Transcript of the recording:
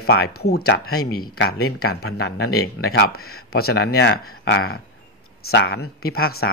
ฝ่ายผู้จัดให้มีการเล่นการพนันนั่นเองนะครับเพราะฉะนั้นเนี่ย ศาลพิพากษา